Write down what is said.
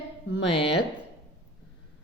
Мед.